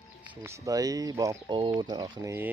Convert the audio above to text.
សួស្តីបងប្អូនទាំងអស់គ្នា។